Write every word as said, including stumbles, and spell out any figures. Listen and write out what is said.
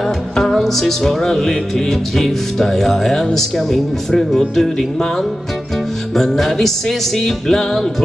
Anses vara lyckligt gifta. Jag älskar min fru och du din man. Men när vi ses ibland på